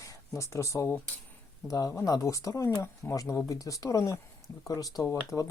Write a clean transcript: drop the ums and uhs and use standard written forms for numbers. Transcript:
На стресову. Да, вона двостороння, можна в обидві сторони використовувати. В одну.